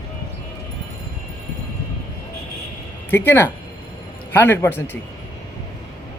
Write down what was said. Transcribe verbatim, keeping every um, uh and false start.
ঠিক কি না? হান্ড্রেড পার্সেন্ট ঠিক।